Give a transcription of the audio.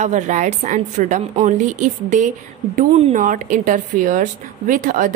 Our rights and freedom only if they do not interfere with